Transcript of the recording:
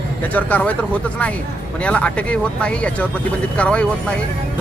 याच्यावर कारवाई तर होतच नाही, पण याला अटकही होत नाही, याच्यावर प्रतिबंधित कारवाई होत नाही.